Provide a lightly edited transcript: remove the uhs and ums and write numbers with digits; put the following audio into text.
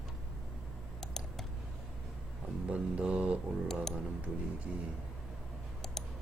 한 번 더 올라가는 분위기.